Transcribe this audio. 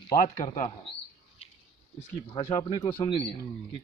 बात करता है, इसकी भाषा अपने को समझनी है कि।